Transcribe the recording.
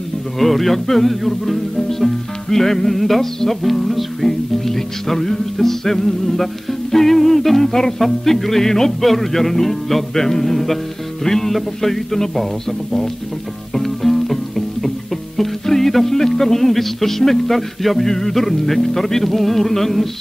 Hör jag böljor brusa, bländas av hornens sken, blixtar ut det sända. Vinden tar fatt i gren och börjar notblad vända. Drilla på flöjten och basa på bas. Frida fläktar hon visst försmäktar, jag bjuder nektar vid hornens.